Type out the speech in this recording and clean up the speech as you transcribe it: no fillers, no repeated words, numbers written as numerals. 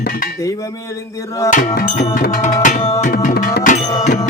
தெய்வமே எழுந்திரா.